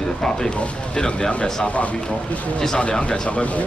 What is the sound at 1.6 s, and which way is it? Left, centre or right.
Speech, left.